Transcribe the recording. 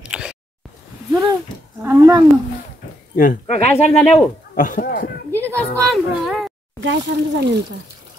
गाई सार्न जाने हौ। गाई सार्न जाने नि त।